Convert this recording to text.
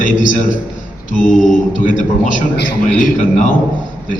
They deserve to get the promotion from A League, and now they